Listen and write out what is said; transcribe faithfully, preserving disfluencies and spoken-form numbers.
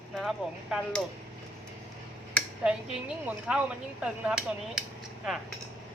นะครับผมกันหลุด แต่จริงๆยิ่งหมุนเข้ามันยิ่งตึงนะครับตัวนี้ อ่ะ